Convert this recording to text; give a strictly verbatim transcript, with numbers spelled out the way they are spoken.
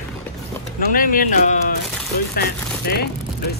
ក្នុងនេះមានដូចសាកទេដូច។